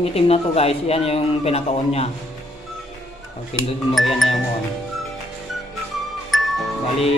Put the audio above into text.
Itim na to guys, yan yung pinaka-on niya. Pag pindot mo, yan na yung on. Bali,